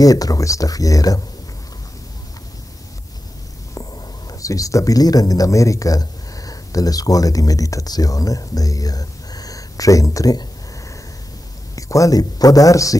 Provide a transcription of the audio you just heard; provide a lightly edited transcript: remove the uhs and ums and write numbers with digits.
Dietro questa fiera si stabilirono in America delle scuole di meditazione, dei centri, i quali può darsi.